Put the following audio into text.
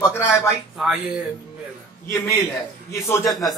बकरा है भाई? हाँ, ये मेल है। ये मेल है, ये सोजत नस्ल।